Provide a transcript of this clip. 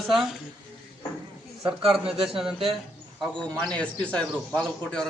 ಸರ್ಕಾರದ ನಿರ್ದೇಶನದಂತೆ ಹಾಗೂ ಮಾನ್ಯ SP ಸಾಹೇಬರು ಬಾಗಲಕೋಟೆ ಅವರ.